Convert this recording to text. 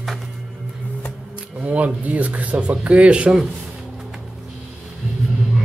Вот диск Suffocation.